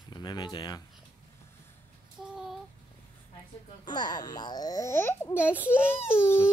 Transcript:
妹妹怎样？妈妈的。